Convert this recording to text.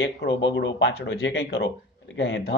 એકડો, બગડો, પાંચડો જે કંઈ કરો, એટલે કે અહીંયા ધન.